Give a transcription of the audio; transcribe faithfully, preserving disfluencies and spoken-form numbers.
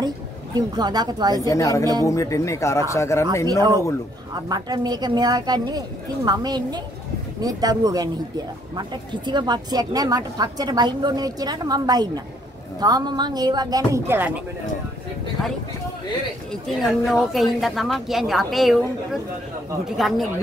ඉතින් කවදාකවත් වයසට කියන්නේ අරගල භූමියට එන්න ඒක ආරක්ෂා කරන්න එන්න ඕන ඕගොල්ලෝ. මට මේක මෙහා එකක් නෙවෙයි. ඉතින් මම එන්නේ මේ දරුවෝ ගැන හිතලා. මට කිසිම පක්ෂයක් නෑ. මට පක්ෂයට බහින්න ඕනේ වෙච්ච වෙලාවට මම බහින්නම්. තාම මං ඒවා ගැන හිතලා නෑ. හරි. ඉතින් ඔන්න ඕකේ හින්දා තමයි කියන්නේ අපේ උන්ට ගුටි කන්නේ.